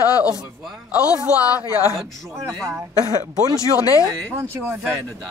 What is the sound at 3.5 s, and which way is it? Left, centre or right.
Speech, left.